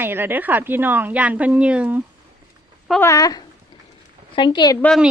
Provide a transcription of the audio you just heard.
แล้วเด้อค่ะพี่น้อง ย้านเพิ่นยึง เพราะว่าสังเกตเบิ่งนี่